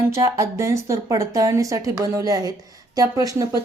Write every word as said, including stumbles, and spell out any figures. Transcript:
च्या अध्ययन स्तर पडताळणीसाठी बनवल्या आहेत. त्या प्रश्नपत्रिका.